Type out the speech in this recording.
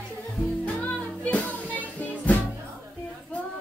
Thought you make me stop before.